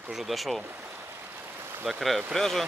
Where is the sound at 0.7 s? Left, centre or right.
Right.